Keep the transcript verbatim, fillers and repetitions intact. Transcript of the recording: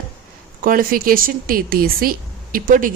Qualification T T C. ഇപ്പോൾ.